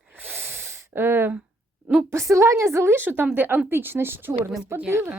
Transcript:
Ну, посилання залишу там, де античне з чорним. Подивитися.